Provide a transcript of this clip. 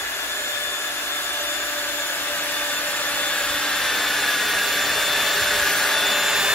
(no speech)